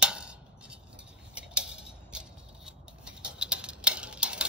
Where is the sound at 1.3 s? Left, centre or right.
Centre.